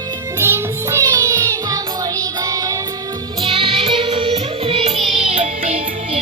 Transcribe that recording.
നിൻ സ്നേഹമൊഴികൾ ഞാനും പ്രകീർത്തിക്കും.